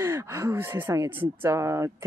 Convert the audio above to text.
아우 세상에 진짜.